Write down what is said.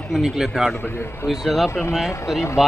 में निकले थे 8 बजे, तो इस जगह पे मैं करीब